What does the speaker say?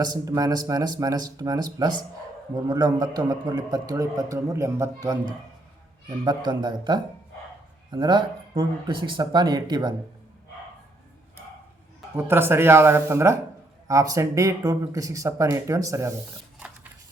Plus into minus minus, minus into minus plus. ಮೂರು ಮೂರಲೆ ಒಂಬತ್ತು, ಒಂಬತ್ತು ಮೂರಲೆ 27, 27 ಮೂರಲೆ 81, 81 ಆಗುತ್ತಾ. ಅಂದ್ರೆ 256 upon 81. ಉತ್ತರ ಸರಿ ಯಾವ್ದಾಗತ್ತಂದ್ರೆ option D, 256 upon 81 ಸರಿಯಾದ ಉತ್ತರ.